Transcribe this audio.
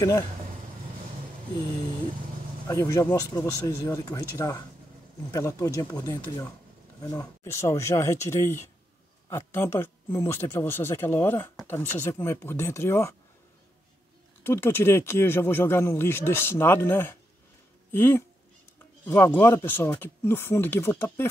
Né? E aí eu já mostro pra vocês a hora que eu retirar, limpar ela todinha por dentro aí, ó. Tá vendo? Pessoal, já retirei a tampa, como eu mostrei pra vocês aquela hora. Tá vendo vocês verem como é por dentro aí, ó. Tudo que eu tirei aqui eu já vou jogar no lixo destinado, né? E vou agora, pessoal, aqui no fundo aqui vou estar